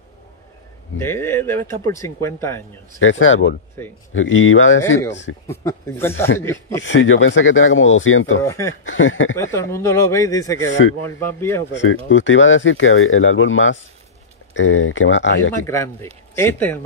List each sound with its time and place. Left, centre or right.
0.9 s speech: centre
3.0 s speech: left
5.5 s speech: centre
6.8 s speech: left
8.4 s speech: centre
8.8 s speech: left
9.4 s speech: centre
10.7 s speech: left
11.2 s speech: centre
11.7 s speech: left
15.6 s speech: centre